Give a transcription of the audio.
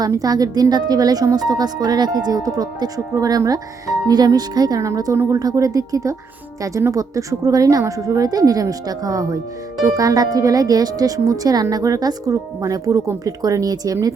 আমি তো আগের দিন রাত্রিবেলায় সমস্ত কাজ করে রাখি, যেহেতু প্রত্যেক শুক্রবারে আমরা নিরামিষ খাই, কারণ আমরা তো অনুকূল ঠাকুরের দীক্ষিত, তার জন্য প্রত্যেক শুক্রবারই না আমার শ্বশুরবাড়িতে নিরামিষটা খাওয়া হয়। তো কাল রাত্রিবেলায় গ্যাস ট্যাস মুছে রান্নাঘরের কাজ পুরো কমপ্লিট করে নিয়েছি। এমনি।